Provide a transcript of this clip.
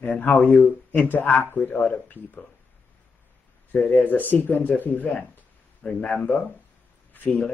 And how you interact with other people. So there's a sequence of events. Remember, feel.